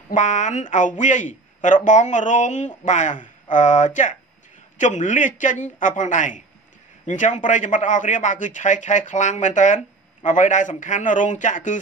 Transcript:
បានវាយរបងរោងបាទចាក់ជំលះចេញផងដែរ។ អញ្ចឹងប្រិយមិត្តអរគ្នាបាទគឺឆេះខ្លាំងមែនតើ។ អ្វីដែលសំខាន់រោងចក្រគឺ